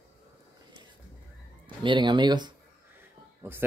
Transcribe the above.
Miren, amigos, ustedes.